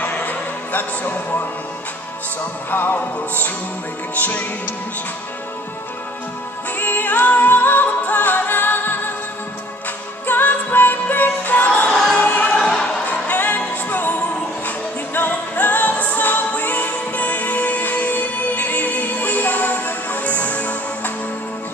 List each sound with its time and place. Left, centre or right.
0.0 s music: left
2.7 s music: left
6.8 s music: left
10.2 s music: left
12.6 s choir: centre
13.0 s music: left